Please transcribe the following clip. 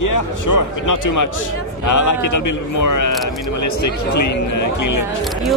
Yeah, sure, but not too much. I like it a little bit more minimalistic, clean look. You